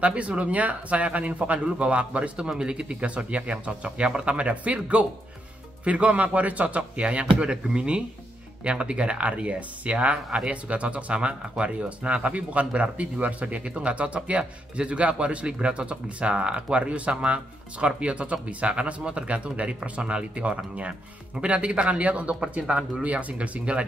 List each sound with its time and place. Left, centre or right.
0.0 s speech: right